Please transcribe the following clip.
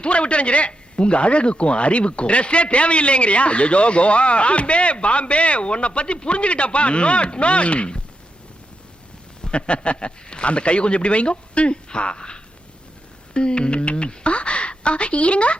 தூர விட்டுறஞ்சிரு. உங்க அழகுக்கும் அறிவுக்கும் ட்ரெஸ்ஸே தேவையில்லைங்கறியா? ஐயோ கோவா. பாம்பே பாம்பே, உன்னை பத்தி புரிஞ்சுக்கிட்டப்பா. Note note. அந்த கையை கொஞ்சம் எப்படி வைங்க. ம். ஆ. இருங்க.